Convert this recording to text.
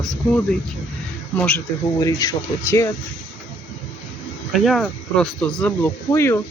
Паскудить, можете говорити, що хочете. А я просто заблокую.